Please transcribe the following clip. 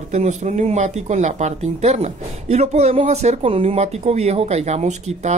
Nuestro neumático en la parte interna, y lo podemos hacer con un neumático viejo que hayamos quitado.